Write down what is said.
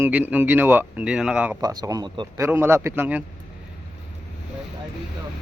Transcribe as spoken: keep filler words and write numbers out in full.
Nung, gin- nung ginawa, hindi na nakakapasok ang motor. Pero malapit lang yan. Try tayo dito.